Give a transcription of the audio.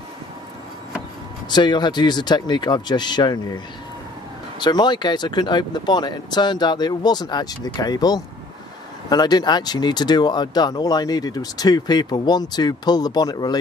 So you'll have to use the technique I've just shown you. So in my case, I couldn't open the bonnet, and it turned out that it wasn't actually the cable, and I didn't actually need to do what I'd done. All I needed was two people, one to pull the bonnet release.